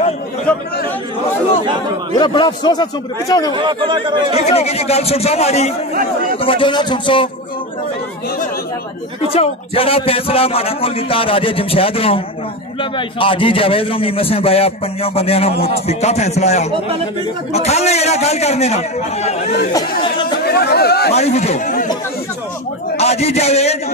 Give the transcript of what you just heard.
میرا بڑا افسوس ہے، تساں پچھے ہونے۔ ایک نکی جی گل سنسو ماڑی، توجہ نال سنسو۔ پچھے ہو۔ جیڑا فیصلہ ماڑا کول دتا راجے جمشید نو، حاجی جاوید نو، می مسیں بایا، پنجاں بندیاں نا متفقہ فیصلہ آیا۔ اکھاں نے یرا گل کرنے نا۔ ماڑی بجھو۔ حاجی جاوید۔